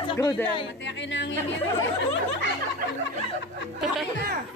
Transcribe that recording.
Go there. Pati akin nanginginig.